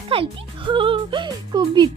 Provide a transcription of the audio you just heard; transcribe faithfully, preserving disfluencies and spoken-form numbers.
खालती हो, खूप.